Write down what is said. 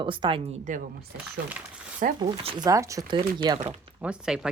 Останній дивимося, що це був за 4 євро. Ось цей.